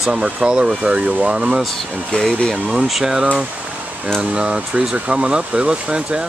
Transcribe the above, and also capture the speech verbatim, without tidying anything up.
Summer color with our euonymus and Gaiety and Moonshadow, and uh, trees are coming up. They look fantastic.